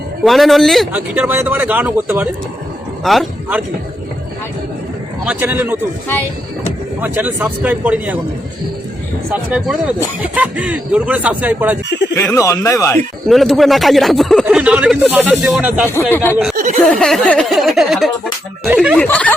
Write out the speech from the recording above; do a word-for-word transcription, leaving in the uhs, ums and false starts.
One and only. R guitar বাজাতে পারে, গানও করতে পারে। আর? আর কি, আমার চ্যানেলে নতুন। হাই। আমার চ্যানেল সাবস্ক্রাইব করেনি এখনো, সাবস্ক্রাইব করে দেবে তো? জোর করে সাবস্ক্রাইব করা। অন্যায় ভাই। নইলে দুপুরে না খাইয়ে রাখবো। না হলে কিন্তু মাটন দেবো না সাবস্ক্রাইব না করলে।